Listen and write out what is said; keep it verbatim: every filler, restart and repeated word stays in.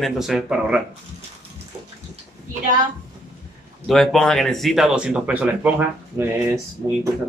Entonces, para ahorrar. Mira. Dos esponjas que necesita, doscientos pesos la esponja. No es muy interesante.